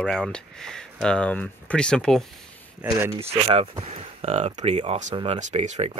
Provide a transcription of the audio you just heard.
Around. Pretty simple, and then you still have a pretty awesome amount of space right